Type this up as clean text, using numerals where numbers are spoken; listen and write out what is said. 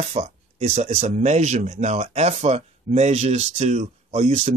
Ephah. It's a measurement. Now, ephah measures to, or used to